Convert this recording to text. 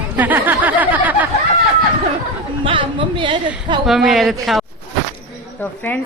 Mummy હારે જ ખાવું. મમ્મી હારે જ ખાવું. તો ફ્રેન્ડ.